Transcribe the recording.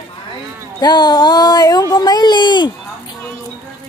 Trời ơi, uống có mấy ly.